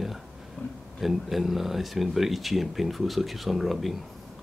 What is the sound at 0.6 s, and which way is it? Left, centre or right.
Speech, left.